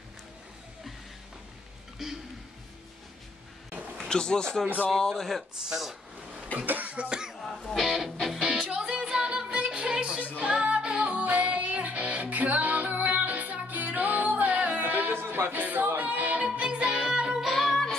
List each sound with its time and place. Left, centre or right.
2.0 s a sound: centre
4.1 s speech: centre
5.7 s a sound: centre
6.6 s cough: right
7.4 s music: centre
8.5 s music: centre; by 15.2 s right
15.2 s music: right
15.5 s music: right
16.4 s music: centre
17.5 s music: centre